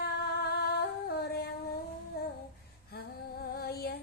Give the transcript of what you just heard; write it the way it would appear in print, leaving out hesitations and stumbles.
រាំងហើយ។